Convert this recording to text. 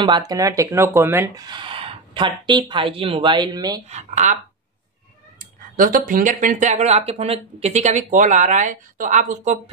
बात करने वाले techno Camon 30 5G mobile में आप दोस्तों फिंगरप्रिंट से अगर आपके फ़ोन में किसी का भी कॉल आ रहा है तो आप उसको।